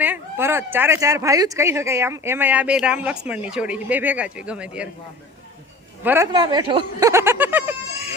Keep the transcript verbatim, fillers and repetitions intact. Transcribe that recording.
ભરત ચારે ચાર ભાઈઓ જ કહી શકાય આમ. એમાંય આ બે રામ લક્ષ્મણની જોડી, બે ભેગા જ હોય ગમે ત્યારે. ભરતમાં બેઠો.